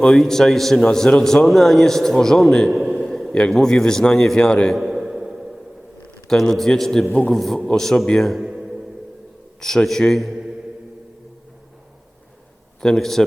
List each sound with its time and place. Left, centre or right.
0.2 s a man's voice: centre
2.6 s a man's voice: centre
3.0 s a sound: centre
3.5 s a man's voice: centre
4.4 s a man's voice: centre
4.7 s a sound: centre
6.2 s a man's voice: centre
8.4 s music: centre
9.6 s a man's voice: centre
12.8 s a man's voice: centre